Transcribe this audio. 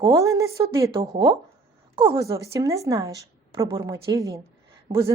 Ніколи не суди того, кого зовсім не знаєш, пробурмотів він. Бузина.